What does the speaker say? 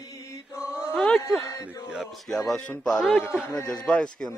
देखिए, आप इसकी आवाज़ सुन पा रहे होंगे, कितना जज्बा है इसके अंदर।